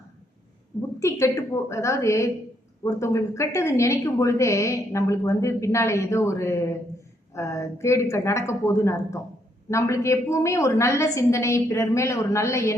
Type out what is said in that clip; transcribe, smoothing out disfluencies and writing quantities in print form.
புத்தி கெட்டு போ, அதாவது ஒருத்தவங்களுக்கு கெட்டது நினைக்கும் பொழுதே நம்மளுக்கு வந்து பின்னால் ஏதோ ஒரு கேடு நடக்க போகுதுன்னு அர்த்தம். நம்மளுக்கு எப்பவுமே ஒரு நல்ல சிந்தனை, பிறர் மேலே ஒரு நல்ல.